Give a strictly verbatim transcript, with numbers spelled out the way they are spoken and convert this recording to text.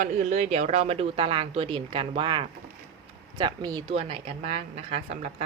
ก่อนอื่นเลยเดี๋ยวเรามาดูตารางตัวเด่นกันว่า จะมีตัวไหนกันบ้างนะคะสำหรับ